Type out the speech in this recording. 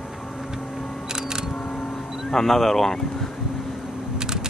Another one.